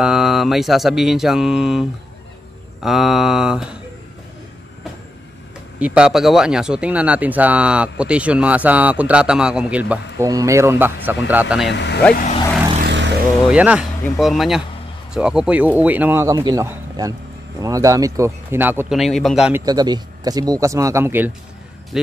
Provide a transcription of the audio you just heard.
May sasabihin siyang ipapagawa niya. So tingnan natin sa quotation, sa kontrata mga kamukil ba, kung meron ba sa kontrata na yan. Right? So yan na yung forma niya. So ako po'y uuwi na mga kamukil, no. Yan yung mga gamit ko. Hinakot ko na yung ibang gamit kagabi kasi bukas mga kamukil.